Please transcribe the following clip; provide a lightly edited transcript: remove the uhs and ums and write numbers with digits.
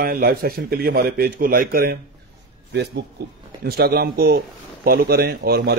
Live session के लिए हमारे पेज को लाइक करें, फेसबुक इंस्टाग्राम को फॉलो करें और हमारे।